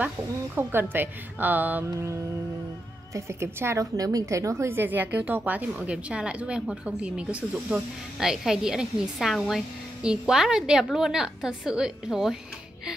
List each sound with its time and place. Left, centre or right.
0.6 s a woman's voice: right
1.9 s mantra: right
3.2 s a woman's voice: right
3.9 s a woman's voice: right; by 7.4 s centre
8.2 s a woman's voice: centre